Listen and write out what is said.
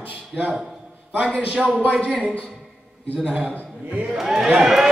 Got it. If I can get a show with Wade Jennings, he's in the house. Yeah.